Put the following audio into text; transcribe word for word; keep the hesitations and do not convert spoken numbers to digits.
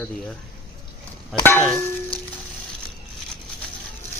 दिया, अच्छा है।